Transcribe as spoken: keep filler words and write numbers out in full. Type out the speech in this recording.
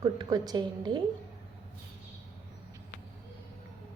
కుట్టుకొచ్చేయండి.